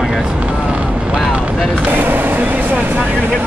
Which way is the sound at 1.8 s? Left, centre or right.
Right.